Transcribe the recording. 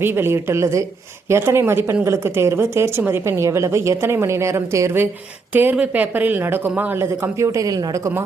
வெளியிட்டுள்ளது. எத்தனை மதிப்பெண்களுக்கு தேர்வு, தேர்ச்சி மதிப்பெண் எவ்வளவு, எத்தனை மணி நேரம் தேர்வு, தேர்வு பேப்பரில் நடக்குமா அல்லது கம்ப்யூட்டரில் நடக்குமா?